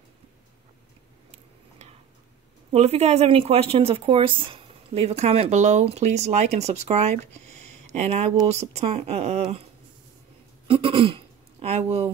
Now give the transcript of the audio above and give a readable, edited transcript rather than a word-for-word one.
Well, if you guys have any questions, of course, leave a comment below. Please like and subscribe, and I will